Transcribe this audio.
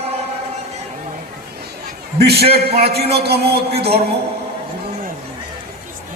বিশ্বের প্রাচীনতম একটি ধর্ম।